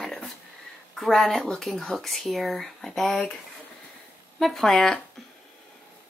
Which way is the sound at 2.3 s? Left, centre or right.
Centre.